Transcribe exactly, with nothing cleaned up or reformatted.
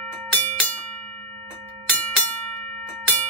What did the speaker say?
(no speech)